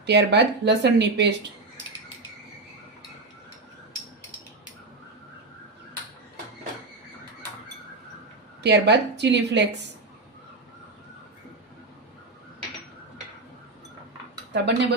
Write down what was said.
ત્યારબાદ લસણની પેસ્ટ. ત્યારબાદ ચીલી ફ્લેક્સ. તો બંને.